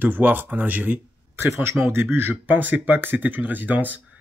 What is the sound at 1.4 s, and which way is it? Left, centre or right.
Speech, right.